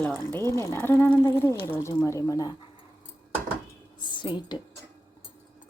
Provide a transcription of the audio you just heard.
Hello అండి, నేను అరుణానందగిరి. ఈరోజు మరి మన స్వీట్.